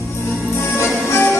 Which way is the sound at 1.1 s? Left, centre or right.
Left.